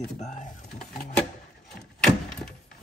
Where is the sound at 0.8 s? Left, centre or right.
Centre.